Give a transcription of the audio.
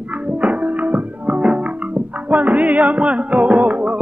Kuanzia mwanzo.